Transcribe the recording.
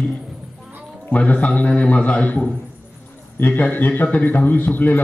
माझ्या सांगण्याने, माझं ऐकून एका एका तरी दहावी सुटलेल्या.